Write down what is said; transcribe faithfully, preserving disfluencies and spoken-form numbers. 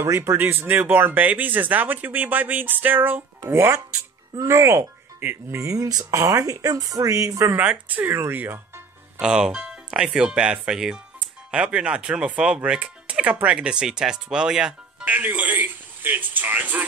Reproduce newborn babies? Is that what you mean by being sterile? What? No, it means I am free from bacteria. Oh, I feel bad for you. I hope you're not germophobic. Take a pregnancy test, will ya? Anyway, it's time for